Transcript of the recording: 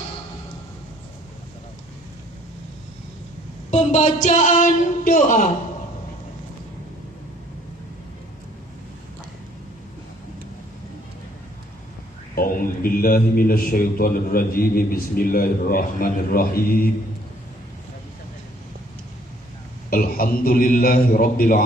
Pembacaan doa. A'udzu billahi minasyaitonir rajim. Bismillahirrahmanirrahim. Alhamdulillahi rabbil.